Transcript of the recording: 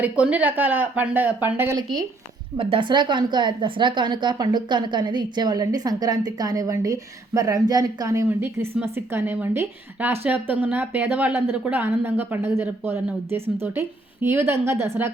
మరి కొన్ని రకాల పండగలకి మరి దసరా కానుక, పండుగ కానుక అనేది ఇచ్చేవాళ్ళండి. సంక్రాంతికి కానివ్వండి, మరి రంజాన్కి కానివ్వండి, క్రిస్మస్కి కానివ్వండి, రాష్ట్ర వ్యాప్తంగా ఉన్న పేదవాళ్ళందరూ కూడా ఆనందంగా పండుగ జరుపుకోవాలన్న ఉద్దేశంతో ఈ విధంగా దసరా.